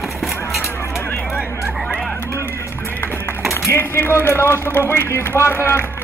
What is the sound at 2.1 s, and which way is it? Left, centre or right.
Vehicle, left.